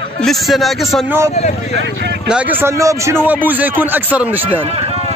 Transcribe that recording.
لسه ناقصها النوب، ناقصها النوب شنو هو؟ بوزه يكون أكثر من سنان.